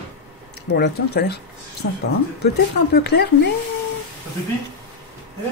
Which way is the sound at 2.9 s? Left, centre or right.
Left.